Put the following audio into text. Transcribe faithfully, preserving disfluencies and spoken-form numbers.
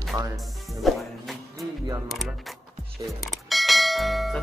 Aynen. Yani ciddi bir anlamda şey yani.